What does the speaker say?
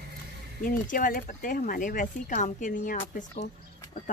ये नीचे वाले पत्ते हमारे वैसे ही काम के नहीं हैं, आप इसको।